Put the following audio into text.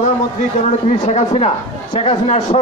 প্রধানমন্ত্রী জননেত্রী শেখ হাসিনার।